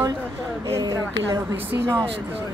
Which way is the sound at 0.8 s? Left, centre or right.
Right.